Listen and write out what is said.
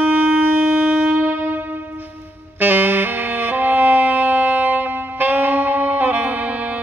(no speech)